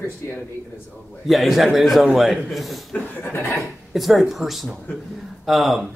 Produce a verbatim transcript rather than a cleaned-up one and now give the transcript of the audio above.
Christianity in his own way. Yeah, exactly, in his own way. It's very personal. Um,